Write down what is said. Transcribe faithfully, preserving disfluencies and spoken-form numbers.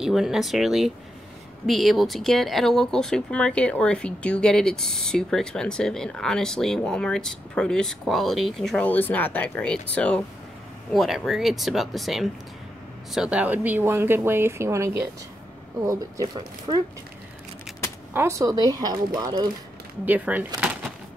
You wouldn't necessarily be able to get at a local supermarket, or if you do get it, it's super expensive, and honestly, Walmart's produce quality control is not that great, so whatever, it's about the same. So that would be one good way if you want to get a little bit different fruit. Also, they have a lot of different